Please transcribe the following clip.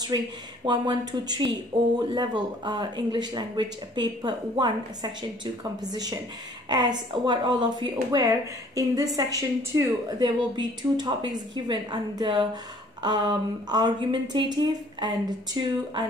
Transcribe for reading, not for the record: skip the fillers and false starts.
Mastering 1123 O level English language paper 1 section 2 composition. As what all of you aware, in this section 2 there will be two topics given under argumentative and two.